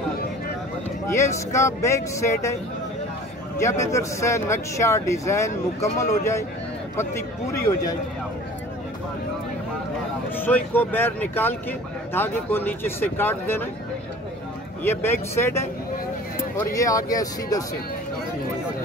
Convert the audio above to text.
ये इसका back side है। जब इधर से नक्शा डिज़ाइन मुकम्मल हो जाए, पत्ती पूरी हो जाए, सुई को बाहर निकाल के धागे को नीचे से काट देना। ये बैक साइड है और ये आ गया सीधा साइड।